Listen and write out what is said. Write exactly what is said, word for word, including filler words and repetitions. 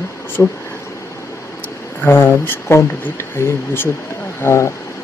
So uh, we should count it. We should uh,